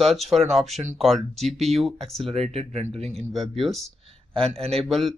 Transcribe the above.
Search for an option called GPU Accelerated Rendering in WebViews and enable